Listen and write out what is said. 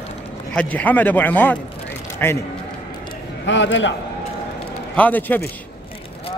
حجي حمد أبو عماد. عيني. هذا لا، هذا شبش.